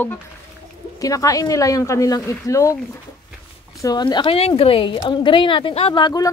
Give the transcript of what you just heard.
Kinakain nila yung kanilang itlog. So, akin na yung gray. Ang gray natin, bago lang.